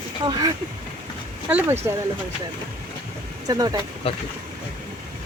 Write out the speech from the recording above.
നല്ല ഫംഗ്ഷനായിരുന്നു, നല്ല ഫംഗ്ഷനായിരുന്നു. ചെന്നോട്ടെ. ഓക്കെ.